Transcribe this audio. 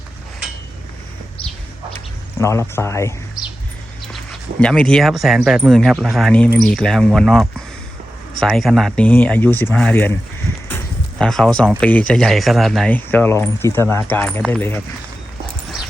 รอรับสาย ย้ำอีกทีครับ180,000ครับ ราคานี้ไม่มีอีกแล้วงัวนอก ไซส์ขนาดนี้อายุ 15 เดือน ถ้าเขา2 ปีจะใหญ่ขนาดไหน ก็ลองจินตนาการกันได้เลยครับ